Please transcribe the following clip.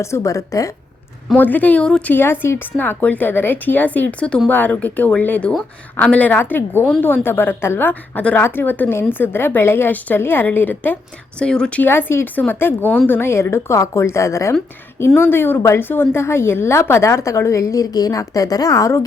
ಬರುತ್ತೆ. ಮೊದಲಿಗೆ ಇವರು ಚಿಯಾ ಸೀಡ್ಸ್ನ ಹಾಕೊಳ್ತಾ ಇದ್ದಾರೆ. ಚಿಯಾ ಸೀಡ್ಸು ತುಂಬ ಆರೋಗ್ಯಕ್ಕೆ ಒಳ್ಳೆಯದು. ಆಮೇಲೆ ರಾತ್ರಿ ಗೋಂದು ಅಂತ ಬರುತ್ತಲ್ವ, ಅದು ರಾತ್ರಿ ಹೊತ್ತು ನೆನೆಸಿದ್ರೆ ಬೆಳಗ್ಗೆ ಅಷ್ಟರಲ್ಲಿ ಅರಳಿರುತ್ತೆ. ಸೊ ಇವರು ಚಿಯಾ ಸೀಡ್ಸು ಮತ್ತು ಗೋಂದನ್ನ ಎರಡಕ್ಕೂ ಹಾಕೊಳ್ತಾ ಇದ್ದಾರೆ. ಇನ್ನೊಂದು, ಇವರು ಬಳಸುವಂತಹ ಎಲ್ಲ ಪದಾರ್ಥಗಳು ಎಳ್ನೀರಿಗೆ ಏನಾಗ್ತಾ ಇದ್ದಾರೆ, ಆರೋಗ್ಯ.